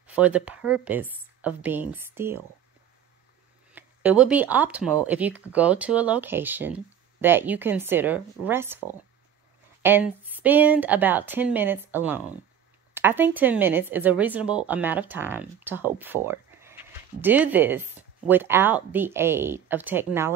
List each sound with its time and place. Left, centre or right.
0.0 s speech: centre
3.7 s speech: centre